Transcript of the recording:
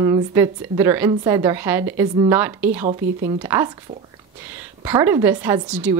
That are inside their head is not a healthy thing to ask for. Part of this has to do